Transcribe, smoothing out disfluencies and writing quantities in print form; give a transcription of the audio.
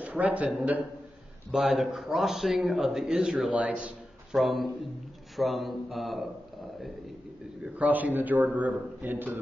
Threatened by the crossing of the Israelites from crossing the Jordan River into the